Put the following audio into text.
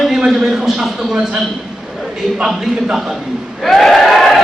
নেমে যাবে, এরকম স্বাস্থ্য করেছেন এই পাবলিকের টাকা দিয়ে।